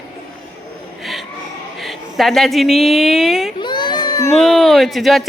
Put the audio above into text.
દાદાજીની મૂછ. જો.